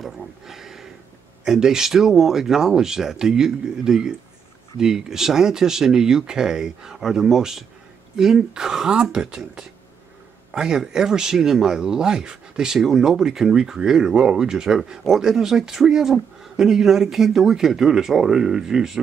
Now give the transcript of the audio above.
Of them. And they still won't acknowledge that. The scientists in the UK are the most incompetent I have ever seen in my life. They say, oh, nobody can recreate it. Well, we just have it. Oh, and there's like three of them in the United Kingdom. We can't do this. Oh, geez.